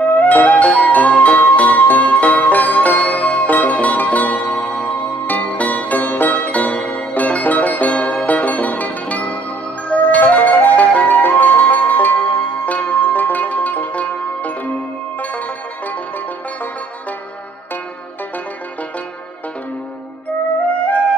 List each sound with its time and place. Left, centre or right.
0.2 s music: left
5.2 s zither: left
9.8 s music: left
11.1 s music: left